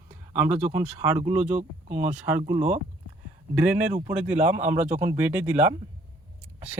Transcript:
আমরা যখন সারগুলো ড্রেনের উপরে দিলাম, আমরা যখন বেডে দিলাম,